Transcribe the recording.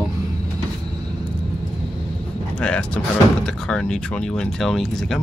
I asked him how do I put the car in neutral and he wouldn't tell me. He's like, I'm